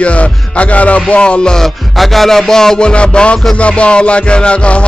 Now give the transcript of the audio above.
I got a baller. I got a ball when I ball, cause I ball like an alcoholic.